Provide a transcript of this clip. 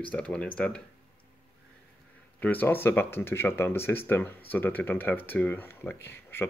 Use that one instead. There is also a button to shut down the system so that you don't have to shut